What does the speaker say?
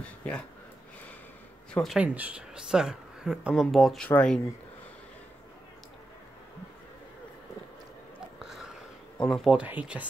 Yeah. See what's changed. So, I'm on board train. On board HS.